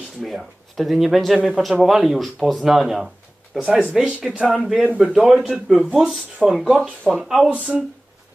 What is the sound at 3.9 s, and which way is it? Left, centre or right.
Speech, right.